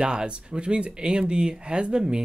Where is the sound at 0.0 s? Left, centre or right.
Right.